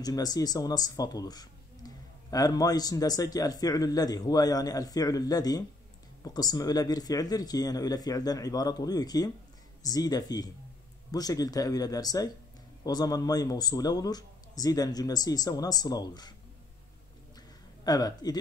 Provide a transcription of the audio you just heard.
Cümlesi ise ona sıfat olur. Eğer ma için desek ki el fi'lu'llezî huve, yani el fi'lu'llezî bu kısmı öyle bir fiildir ki, yani öyle fiilden ibaret oluyor ki zide fihi. Bu şekilde tevil edersek o zaman may mevsule olur. Ziden cümlesi ise ona sıla olur. Evet.